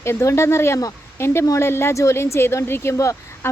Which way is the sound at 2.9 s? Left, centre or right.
Left.